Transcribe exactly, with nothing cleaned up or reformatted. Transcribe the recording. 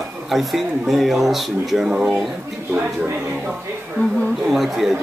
I think males in general, and people in general, don't like the idea.